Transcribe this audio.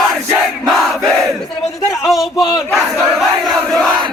শেখ মাহফিল। ইসলামী বন্ধুদের আহ্বান।